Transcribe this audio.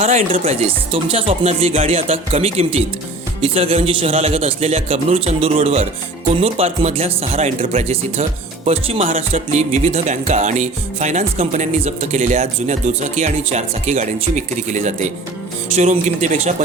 सहारा enterprises, तुमच्या स्वप्नातली गाडी आता कमी किमतीत. इचलकरंजी शहरालगत असलेल्या कबनूर चंदूर रोडवर कोन्नूर पार्कमधल्या सहारा एंटरप्राइजेस इथं पश्चिम महाराष्ट्रातली विविध बँका आणि फायनान्स कंपन्यांनी जप्त केलेल्या जुन्या दुचाकी आणि चारचाकी गाड्यांची विक्री केली जाते. शोरूम किमतीपेक्षा.